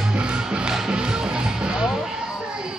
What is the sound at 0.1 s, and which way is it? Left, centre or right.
Music, right.